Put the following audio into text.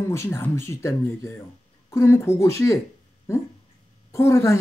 것이 남을 수 있다는 얘기예요. 그러면 그것이, 응? 걸어.